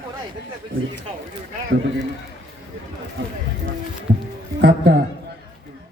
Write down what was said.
ครับก็